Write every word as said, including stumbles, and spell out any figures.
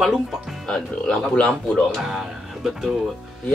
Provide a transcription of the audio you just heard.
Lumpa. Aduh, lampu-lampu dong. Nah, betul.